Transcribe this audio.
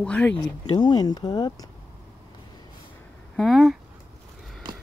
What are you doing, pup? Huh?